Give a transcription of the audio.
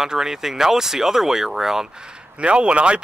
or anything. Now it's the other way around. Now when I